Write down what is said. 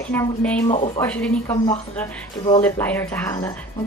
Naar moet nemen. Of als je dit niet kan bemachtigen, de Raw Lip Liner te halen. Want